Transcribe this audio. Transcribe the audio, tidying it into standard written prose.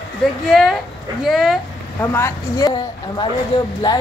देखिए ये हमारे जो ब्लाइंड।